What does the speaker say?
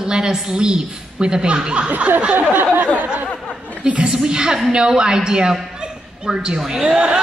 Let us leave with a baby. Because we have no idea what we're doing.